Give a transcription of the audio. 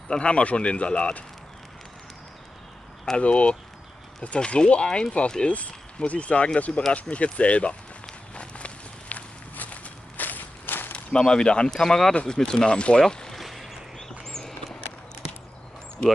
Dann haben wir schon den Salat. Also, dass das so einfach ist, muss ich sagen, das überrascht mich jetzt selber. Ich mache mal wieder Handkamera, das ist mir zu nah am Feuer.